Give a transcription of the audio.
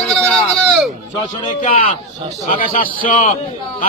600 টাকা, 750।